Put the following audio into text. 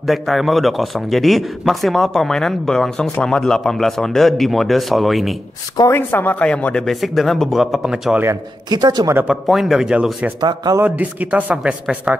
Deck timer udah kosong. Jadi maksimal permainan berlangsung selama 18 ronde di mode solo ini. Scoring sama kayak mode basic dengan beberapa pengecualian. Kita cuma dapat poin dari jalur siesta kalau disc kita sampai space.